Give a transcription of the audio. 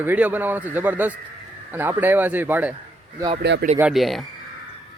Video બનાવવાનો છે જબરદસ્ત અને આપણે આવ્યા છે ભાડે. જો આપણે આપણી ગાડી અહીંયા.